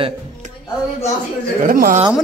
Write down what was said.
എടാ മാമൻ.